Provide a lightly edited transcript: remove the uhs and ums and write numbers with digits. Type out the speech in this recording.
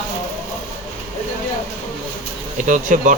এটা হচ্ছে।